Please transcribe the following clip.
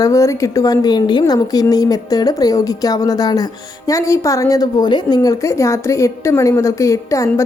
നിറവേറി കിട്ടുവാൻ വേണ്ടിയും നമുക്ക് ഇന്ന് ഈ മെത്തേഡ് പ്രയോഗിക്കാവുന്നതാണ്. ഞാൻ ഈ പറഞ്ഞതുപോലെ നിങ്ങൾക്ക് രാത്രി 8 മണി മുതൽക്ക് 8:50.